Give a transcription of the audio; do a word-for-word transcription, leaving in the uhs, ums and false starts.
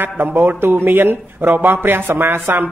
ដំបូលទូមានរបស់ព្រះសម្មាសម្